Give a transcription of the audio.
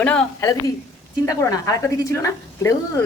না হ্যালো দিদি, চিন্তা করো না, আর একটা দিদি ছিল না,